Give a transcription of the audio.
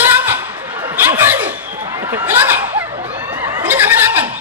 Apa? Apa ini? Kenapa? Ini kamera apa?